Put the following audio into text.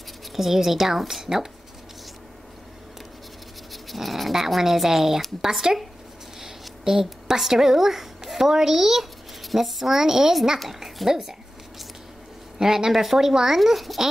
Because you usually don't. Nope. And that one is a buster. Big busteroo. 40. This one is nothing. Loser. All right, number 41.